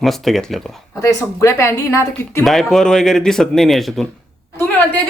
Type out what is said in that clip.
मस्त घेतल्या तो. आता हे सगळ्या पॅन्डी ना, आता किती डायपर वगैरे दिसत नाही ना याच्यातून. तुम्ही म्हणते.